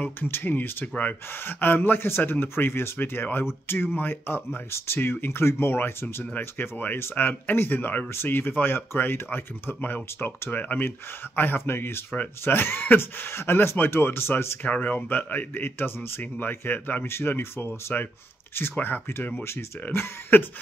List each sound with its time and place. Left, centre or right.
0.0 s speech: left